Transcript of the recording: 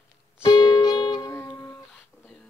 To